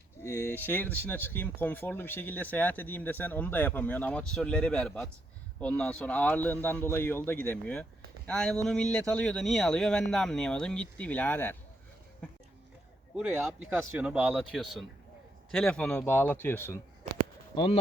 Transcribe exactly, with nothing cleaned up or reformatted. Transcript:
Ee, şehir dışına çıkayım, konforlu bir şekilde seyahat edeyim desen onu da yapamıyorsun. Amortisörleri berbat. Ondan sonra ağırlığından dolayı yolda gidemiyor. Yani bunu millet alıyor da niye alıyor ben de anlayamadım. Gitti birader. Buraya aplikasyonu bağlatıyorsun. Telefonu bağlatıyorsun. Ondan